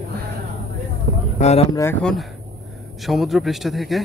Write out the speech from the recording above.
আর আমরা এখন সমুদ্রপৃষ্ঠ থেকে